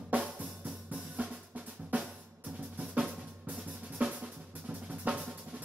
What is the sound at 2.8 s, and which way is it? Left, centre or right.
Drum, right.